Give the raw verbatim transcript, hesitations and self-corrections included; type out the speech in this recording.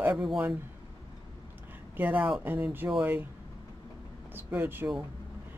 Everyone, get out and enjoy spiritual.